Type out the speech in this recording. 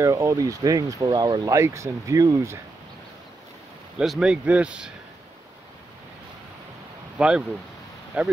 All these things for our likes and views. Let's make this viral.